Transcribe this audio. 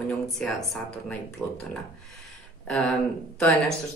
Konjunkcija Saturna i Plutona. To je nešto što